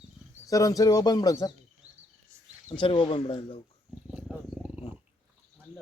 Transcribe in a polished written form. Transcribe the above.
Sir, ಒಂದ್ಸರಿ ಹೋಗಿ ಬಂದ್ಬಿಡೋಣ sir, ಒಂದ್ಸರಿ ಹೋಗಿ ಬಂದ್ಬಿಡೋಣ ಇಲ್ಲ. ಹಾಂ.